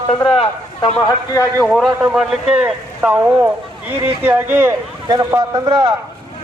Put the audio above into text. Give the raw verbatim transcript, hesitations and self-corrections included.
ಅಂತಂದ್ರ ತಮ್ಮ ಹಕ್ಕಿಗಾಗಿ ಹೋರಾಟ ಮಾಡಲಿಕ್ಕೆ ತಾವು ಈ ರೀತಿಯಾಗಿ ಏನಪ್ಪಾ ಅಂತಂದ್ರ.